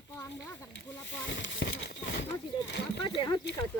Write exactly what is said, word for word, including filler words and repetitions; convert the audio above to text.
ปองเด้อกันกุละปอง เขาสิได้ก็เสียเขาสิเขา